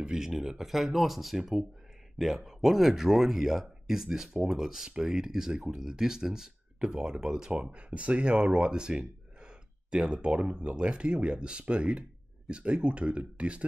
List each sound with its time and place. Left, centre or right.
0.0 s speech: centre